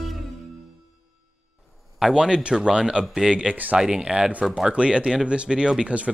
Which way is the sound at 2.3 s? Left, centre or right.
Right.